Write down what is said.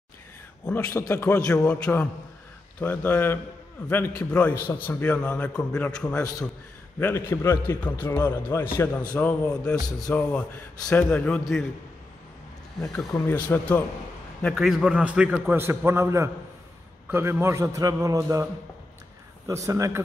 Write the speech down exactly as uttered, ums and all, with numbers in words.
Ono što takođe uočavam, to je da je veliki broj, sad sam bio na nekom biračkom mestu, veliki broj tih kontrolora, dvadeset jedan za ovo, deset za ovo, sede ljudi, nekako mi je sve to neka izborna slika koja se ponavlja, koja bi možda trebalo da, da se nekako